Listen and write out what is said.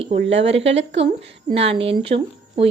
உள்ளவர்களுக்கும் நான் என்றும்.